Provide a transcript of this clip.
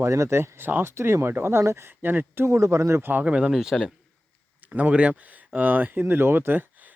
വചനത്തെ ശാസ്ത്രീയമായിട്ടും, അതാണ് ഞാൻ ഏറ്റവും കൂടുതൽ പറയുന്നൊരു ഭാഗം ഏതാണെന്ന് ചോദിച്ചാൽ, നമുക്കറിയാം ഇന്ന് ലോകത്ത്